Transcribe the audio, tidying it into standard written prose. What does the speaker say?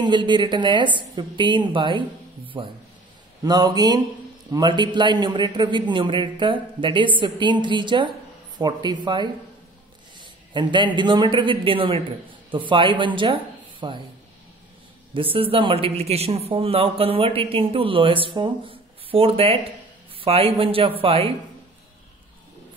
Will be written as 15 by 1. Now again multiply numerator with numerator, that is 15 3 ja 45, and then denominator with denominator, so 5 1 ja 5. This is the multiplication form. Now convert it into lowest form. For that 5 1 ja 5,